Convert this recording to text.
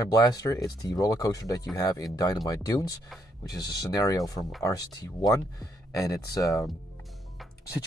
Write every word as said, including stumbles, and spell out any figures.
Blaster. It's the roller coaster that you have in Dynamite Dunes, which is a scenario from R C T one, and it's um, situated.